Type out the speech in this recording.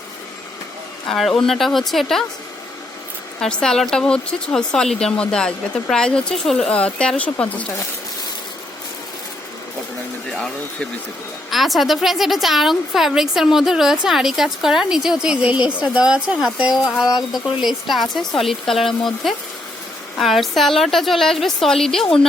আর ওড়নাটা হচ্ছে এটা, আর স্যালোয়ারটা হচ্ছে সলিডের মধ্যে আসবে। তো প্রাইস হচ্ছে 1350 টাকা। কটনের মধ্যে আরো ফেব্রিক্স এগুলো। আচ্ছা, তো ফ্রেন্ডস, এটা হচ্ছে আড়ং ফ্যাব্রিক্স এর মধ্যে রয়েছে, আড়ি কাজ করা। নিচে হচ্ছে এই যে লেসটা দেওয়া আছে, হাতেও আলাদা করে লেসটা আছে সলিড কালারের মধ্যে। আর স্যালোয়ারটা চলে আসবে সলিডে, ওড়না।